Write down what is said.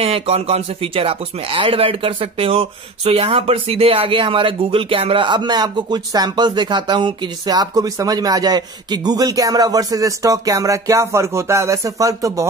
हैं, कौन कौन से फीचर आप उसमें ऐड वैड कर सकते हो। सो यहाँ पर सीधे आ गया हमारा गूगल कैमरा। अब मैं आपको कुछ सैंपल्स दिखाता हूं कि जिससे आपको भी समझ में आ जाए कि Google camera versus stock camera क्या फर्क होता है। वैसे फर्क तो बहुत।